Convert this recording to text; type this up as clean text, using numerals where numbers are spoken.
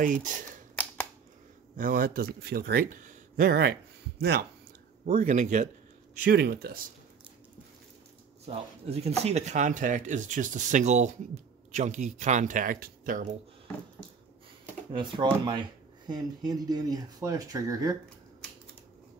Well, that doesn't feel great. All right, now we're going to get shooting with this. So, as you can see, the contact is just a single junky contact. Terrible. I'm going to throw on my handy dandy flash trigger here.